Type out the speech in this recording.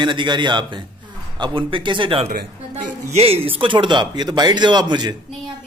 अधिकारी आप हैं, आप उन पे कैसे डाल रहे हैं? ये इसको छोड़ दो आप, ये तो बाइट दो आप मुझे। नहीं, आप।